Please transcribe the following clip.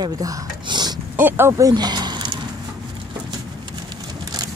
There we go. It opened.